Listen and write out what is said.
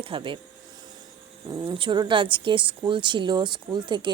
খাবে। ছোটোটা আজকে স্কুল ছিল, স্কুল থেকে।